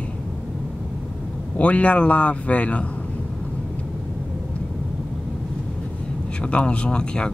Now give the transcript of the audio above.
Olha lá, velho. Deixa eu dar um zoom aqui agora.